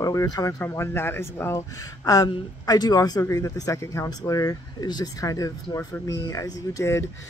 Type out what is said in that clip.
Where we were coming from on that as well. I do also agree that the second counselor is just kind of more for me, as you did.